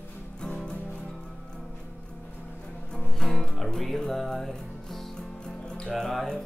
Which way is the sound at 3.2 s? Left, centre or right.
Centre.